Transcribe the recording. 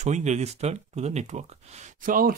Showing registered to the network. So our